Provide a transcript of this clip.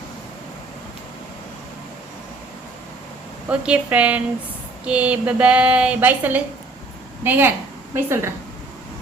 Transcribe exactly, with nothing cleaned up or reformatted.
Okay friends, okay, bye bye. சொல்லு tiger, by சொல்கிறேன்.